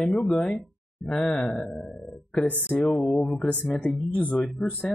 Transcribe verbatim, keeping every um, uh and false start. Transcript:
Prêmio ganho, né, cresceu, houve um crescimento de dezoito por cento.